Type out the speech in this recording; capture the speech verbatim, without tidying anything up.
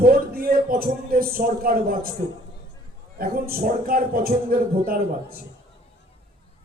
Vote দিয়ে পছন্দের সরকার বাঁচত, এখন সরকার পছন্দের ভোটার বাঁচছে।